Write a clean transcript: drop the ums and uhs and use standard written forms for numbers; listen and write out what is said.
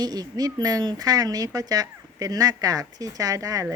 อีกนิดนึงข้างนี้ก็จะเป็นหน้ากากที่ใช้ได้เลย